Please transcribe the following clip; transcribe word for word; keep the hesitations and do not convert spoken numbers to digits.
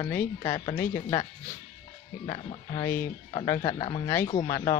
នេះកែប៉ុណ្នេះយើងដាក់យើងដាក់មកហើយអត់ដឹងថាដាក់មួយថ្ងៃគួរមួយដង។